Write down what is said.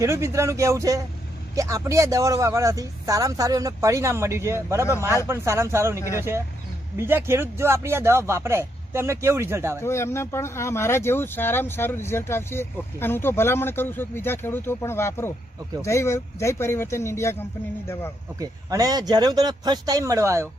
ખેડૂત મિત્રનું કહેવું છે કે આપણી આ દવા વાપરવાથી સારામાં સારું એમને પરિણામ મળ્યું છે, બરાબર? માલ પણ સારામાં સારો નીકળ્યો છે. બીજા ખેડૂત જો આપણી આ દવા વાપરે તો એમને કેવું રિઝલ્ટ આવે? તો એમને પણ આ મારા જેવું સારામાં સારું રિઝલ્ટ આવશે. અને હું તો ભલામણ કરું છું કે બીજા ખેડૂતો પણ વાપરો. જય પરિવર્તન ઇન્ડિયા કંપનીની દવાઓ. ઓકે, અને જ્યારે હું તને ફર્સ્ટ ટાઈમ મળવા આવ્યો.